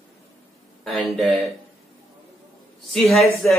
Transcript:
And she has